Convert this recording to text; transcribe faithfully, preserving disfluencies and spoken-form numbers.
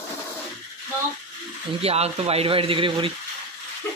इनकी आँख तो वाइट वाइट दिख रही है पूरी।